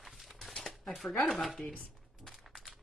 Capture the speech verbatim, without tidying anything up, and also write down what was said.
I forgot about these.